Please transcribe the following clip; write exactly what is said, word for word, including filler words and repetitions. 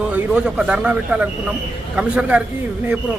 ఈరోజు ఒక ధర్నా పెట్టాలనుకున్నాం. కమిషనర్ గారికి వినయపూర్వక.